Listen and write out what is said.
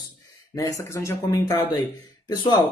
Né? Essa questão a gente tinha comentado aí. Pessoal,